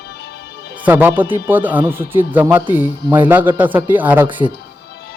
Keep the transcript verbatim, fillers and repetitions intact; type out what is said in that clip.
सभापतीपद अनुसूचित जमाती महिला गटासाठी आरक्षित.